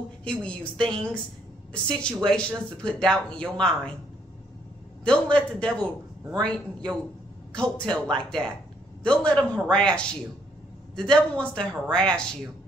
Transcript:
He will use things, situations to put doubt in your mind. Don't let the devil rein your coattail like that. Don't let him harass you. The devil wants to harass you.